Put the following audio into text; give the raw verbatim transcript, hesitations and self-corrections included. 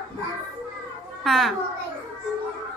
हाँ।